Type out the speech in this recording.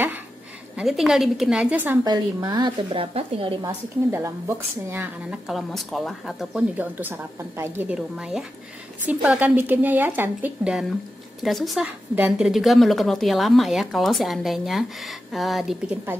Nanti tinggal dibikin aja sampai 5 atau berapa, tinggal dimasukin dalam boxnya anak-anak kalau mau sekolah ataupun juga untuk sarapan pagi di rumah ya. Simpel kan bikinnya ya, cantik dan tidak susah dan tidak juga memerlukan waktu yang lama ya kalau seandainya dibikin pagi.